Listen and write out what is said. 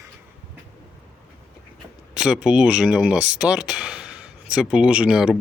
Це положення у нас старт. Це положення.